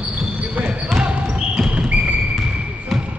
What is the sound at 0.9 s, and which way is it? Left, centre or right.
Basketball bounce, right.